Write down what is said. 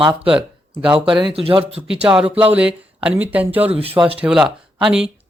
माफ कर, गावकऱ्यांनी तुझ्यावर चुकीचे आरोप लावले आणि मी त्यांच्यावर विश्वास ठेवला आणि.